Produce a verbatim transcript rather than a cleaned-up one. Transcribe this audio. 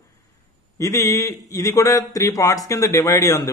ఇది ఇది కూడా త్రీ పార్ట్స్ కింద డివైడ్ అయ్యి ఉంది.